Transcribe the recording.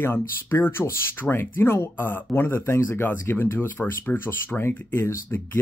On spiritual strength. You know, one of the things that God's given to us for our spiritual strength is the gift.